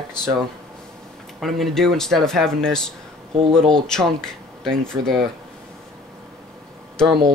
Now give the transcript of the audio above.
So what I'm going to do, instead of having this whole little chunk thing for the thermal